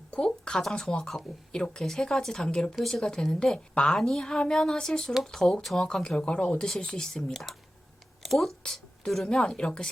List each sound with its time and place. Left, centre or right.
0.1 s speech: centre